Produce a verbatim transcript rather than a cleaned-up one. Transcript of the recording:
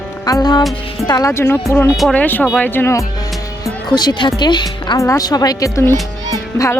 আল্লাহ তাআলা যেন পূরণ করে, সবাই যেন খুশি থাকে। আল্লাহ সবাইকে তুমি ভালো।